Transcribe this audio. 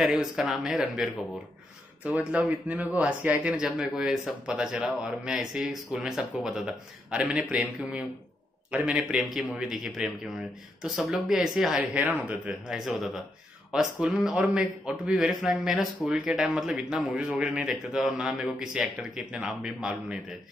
अरे उसका नाम है रणबीर कपूर। तो मतलब इतने मेरे को हंसी आई थी ना जब मेरे को ये सब पता चला। और मैं ऐसे ही स्कूल में सबको पता था, अरे मैंने प्रेम की मूवी देखी, प्रेम की मूवी, तो सब लोग भी ऐसे ही हैरान होते थे, ऐसे होता था। और स्कूल में, और to be very Frank, मैं ना स्कूल के टाइम मतलब इतना मूवीज वगैरह नहीं देखता था और ना मेरे को किसी एक्टर के इतने नाम भी मालूम नहीं थे।